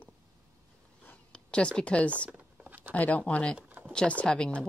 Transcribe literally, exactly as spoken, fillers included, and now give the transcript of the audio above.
Just because I don't want it just having the